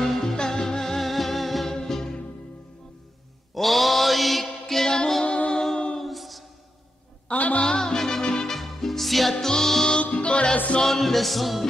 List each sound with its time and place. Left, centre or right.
0.0 s music: centre
1.7 s music: centre
3.5 s mantra: centre
4.8 s music: left
5.2 s music: left
6.0 s a sound: centre
7.2 s a sound: left
7.6 s music: left
8.5 s music: centre
9.3 s music: centre
9.9 s music: left
10.8 s music: centre